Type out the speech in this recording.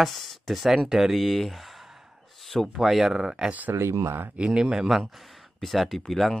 Desain dari Subfire S5 ini memang bisa dibilang